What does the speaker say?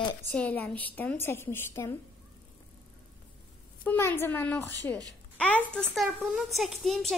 Şey eləmişdim, çəkmişdim. Bu məncə mənə oxşuyur. Əziz dostlar, bunu çəkdiyim.